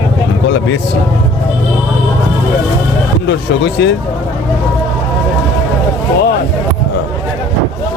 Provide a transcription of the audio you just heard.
কলা বেশি 1500 কইছে। হ্যাঁ।